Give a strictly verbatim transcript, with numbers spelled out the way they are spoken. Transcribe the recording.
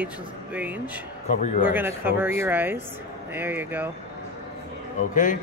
Range. Cover your We're gonna cover folks. Your eyes. There you go. Okay.